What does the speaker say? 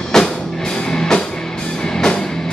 (no speech)